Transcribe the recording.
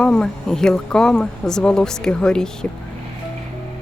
Гілками з волоських горіхів.